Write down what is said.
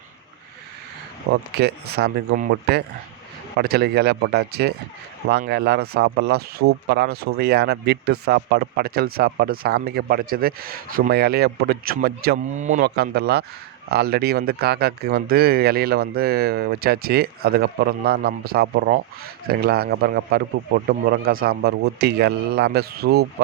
Okay, சாமி கும்பிட்டு படைச்சலுக்கு இலைய போட்டாச்சு. வாங்க எல்லோரும் சாப்பிட்லாம். சூப்பரான சுவையான வீட்டு சாப்பாடு, படைச்சல் சாப்பாடு, சாமிக்கு படைச்சது. சும்மா இலைய போட்டு சும்மா ஜம்முன்னு உக்காந்துடலாம். ஆல்ரெடி வந்து காக்காவுக்கு வந்து இலையில வந்து வச்சாச்சு. அதுக்கப்புறம் தான் நம்ம சாப்பிட்றோம். சரிங்களா? அங்கே பாருங்கள், பருப்பு போட்டு முருங்கைக்காய் சாம்பார் ஊற்றி எல்லாமே சூப்பர்.